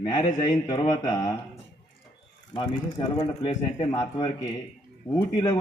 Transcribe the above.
Marriage అయిన తర్వాత మా మిసెస్ ఎలాగొండ ప్లేస్ అంటే మా అత్తవారికి ఊటీలో.